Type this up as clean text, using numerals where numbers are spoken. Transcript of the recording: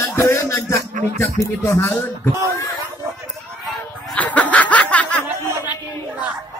Nanjak nincak pinitohaeun.